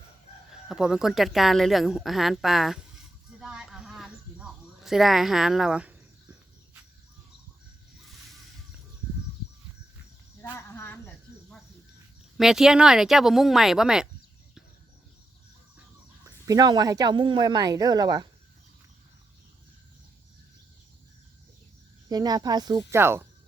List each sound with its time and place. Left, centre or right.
0.5 s a woman's voice: centre
3.4 s a sound: centre
10.4 s cricket: centre
12.4 s a woman's voice: centre
16.2 s speech: centre
22.1 s speech: centre